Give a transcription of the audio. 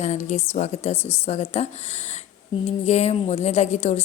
ಚಾನಲ್ಗೆ ಸ್ವಾಗತ ಸುಸ್ವಾಗತ. ನಿಮಗೆ ಮೊದಲನೇದಾಗಿ.